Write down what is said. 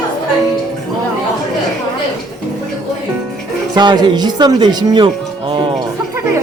자, 이제 23대 26.